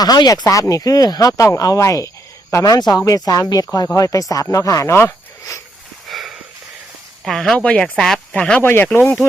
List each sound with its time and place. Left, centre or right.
0.0 s speech: left
0.7 s speech: left
2.7 s speech: left
3.0 s speech: left
6.1 s a sound: centre
7.3 s speech: centre
8.6 s speech: left